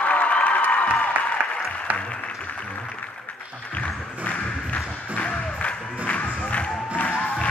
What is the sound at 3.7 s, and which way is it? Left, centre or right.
Music, left.